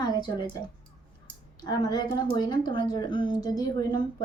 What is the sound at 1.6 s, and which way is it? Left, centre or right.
Speech, centre.